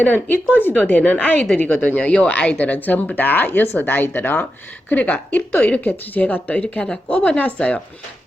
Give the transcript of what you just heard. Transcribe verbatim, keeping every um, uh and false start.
잎꽂이도 되는 아이들이거든요. 요 아이들은 전부 다 여섯 아이들은. 그러니까 잎도 이렇게 제가 또 이렇게 하나 꼽아놨어요.